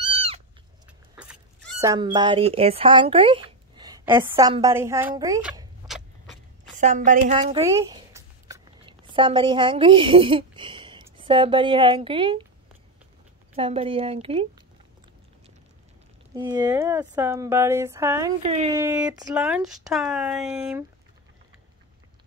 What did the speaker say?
Somebody is hungry? Is somebody hungry? Somebody hungry? Somebody hungry? Somebody hungry? Somebody hungry? Yeah, somebody's hungry. It's lunchtime.